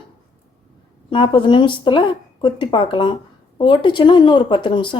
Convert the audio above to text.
40 நிமிஷத்தில் கொத்தி பார்க்கலாம். ஒட்டுச்சுன்னா இன்னும் ஒரு 10 நிமிஷம்.